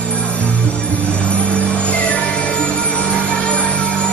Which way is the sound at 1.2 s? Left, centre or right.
Left.